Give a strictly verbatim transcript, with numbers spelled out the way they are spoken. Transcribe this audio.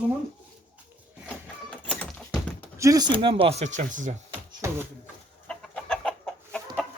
Cinsinden bahsedeceğim size. Şöyle.